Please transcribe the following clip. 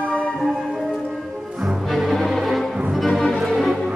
(no speech)